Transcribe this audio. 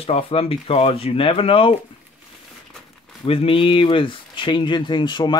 Off them, because you never know. With me, with changing things so much.